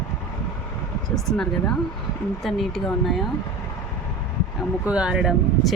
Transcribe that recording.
చూస్తున్నారు కదా ఎంత నీట్గా ఉన్నాయో. ముక్కు గారడం.